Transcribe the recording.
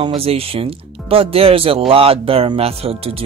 Conversation, but there is a lot better method to do.